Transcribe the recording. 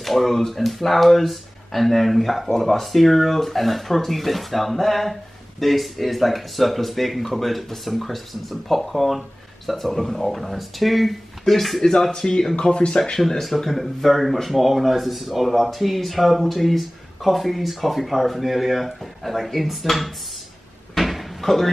Oils and flours, and then we have all of our cereals and like protein bits down there. This is like a surplus bacon cupboard with some crisps and some popcorn. So that's all looking organised too. This is our tea and coffee section. It's looking very much more organised. This is all of our teas, herbal teas, coffees, coffee paraphernalia, and like instants. Cutlery.